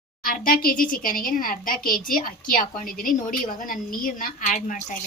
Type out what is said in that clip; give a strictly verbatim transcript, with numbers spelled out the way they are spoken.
ಅರ್ಧ K G ಚಿಕನಿಗೆ ನಾನು ಅರ್ಧ ಕೆ ಜಿ ಅಕ್ಕಿ ಹಾಕೊಂಡಿದ್ದೀನಿ. ನೋಡಿ, ಇವಾಗ ನಾನು ನೀರನ್ನ ಆ್ಯಡ್ ಮಾಡ್ತಾ ಇದ್ದೀನಿ.